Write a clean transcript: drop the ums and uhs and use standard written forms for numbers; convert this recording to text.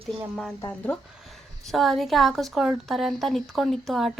ಅಮ್ಮ ಅಂತ ಅಂದರು. ಸೊ ಅದಕ್ಕೆ ಹಾಕಿಸ್ಕೊಳ್ತಾರೆ ಅಂತ ನಿಂತ್ಕೊಂಡಿತ್ತು ಆಟೋ.